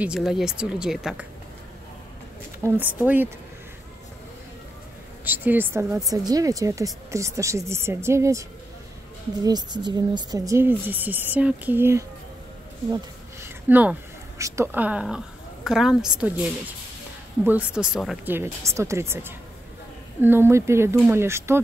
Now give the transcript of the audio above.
Видела, есть у людей так. Он стоит 429, а это 369, 299, здесь есть всякие. Вот. Но что, кран 109, был 149, 130. Но мы передумали, что.